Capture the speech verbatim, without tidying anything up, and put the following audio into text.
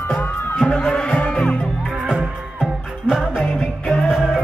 You know that I have it, my baby girl.